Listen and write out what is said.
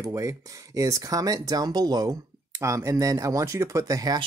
Giveaway is comment down below, and then I want you to put the